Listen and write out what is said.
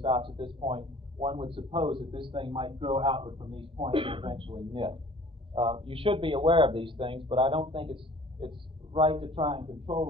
Stops at this point, one would suppose that this thing might grow outward from these points and eventually nip. You should be aware of these things, but I don't think it's right to try and control.